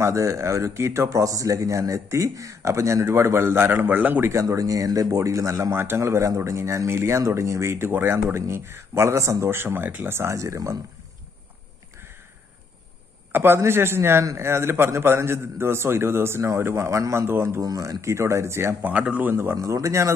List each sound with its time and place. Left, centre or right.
0.0 s speech: right
4.3 s speech: right
13.3 s speech: right
18.8 s speech: centre
19.5 s speech: right